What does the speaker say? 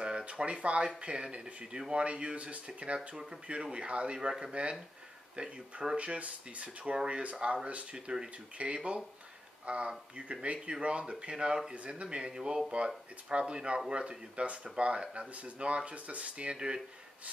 25 pin, and if you do want to use this to connect to a computer, we highly recommend that you purchase the Sartorius RS-232 cable. You can make your own. The pinout is in the manual, but it's probably not worth it. You're best to buy it. Now, this is not just a standard